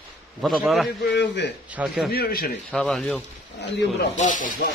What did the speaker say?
بطاطا راه يبيعوا فيه. شحال كان؟ 120. شحال راه اليوم؟ اليوم راه باطل.